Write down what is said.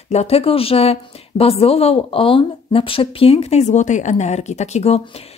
Dlatego, że bazował on na przepięknej złotej energii, takiego